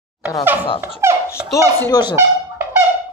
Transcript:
Красавчик. Что, Сережа?